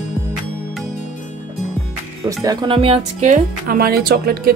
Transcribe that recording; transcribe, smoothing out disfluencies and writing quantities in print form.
এখন আমি আজকে আমার এই চকলেট কেক।